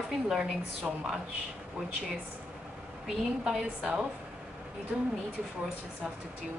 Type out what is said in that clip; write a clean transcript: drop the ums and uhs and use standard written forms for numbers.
I've been learning so much, which is being by yourself. You don't need to force yourself to do